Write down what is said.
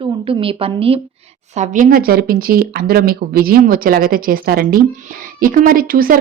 ఉంటూ మీ పనిని సవ్యంగా జరిపించి అందులో మీకు విజయం వచ్చేలాగైతే చేస్తారండి. ఇక మరి చూసారు.